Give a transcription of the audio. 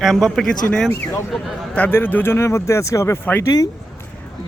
এমবাপ্পেকে চিনেন? তাদের দুজনের মধ্যে আজকে হবে ফাইটিং।